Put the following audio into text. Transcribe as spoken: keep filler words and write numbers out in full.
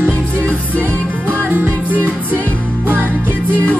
Makes you sick, what makes you tick, what gets you.